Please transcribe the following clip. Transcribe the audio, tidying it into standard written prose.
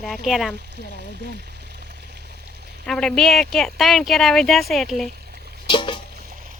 આ કેરામ આપણે બે કે ત્રણ કેરા વધ્યા છે એટલે.